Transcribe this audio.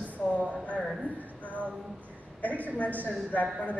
For Aaron. I think you mentioned that one of